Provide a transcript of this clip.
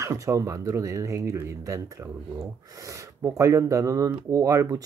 처음 만들어내는 행위를 invent라고 그러고요. 뭐 관련 단어는 or.